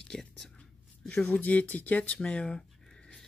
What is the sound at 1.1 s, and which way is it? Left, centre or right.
Speech, left.